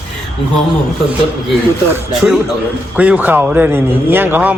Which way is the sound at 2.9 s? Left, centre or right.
Centre.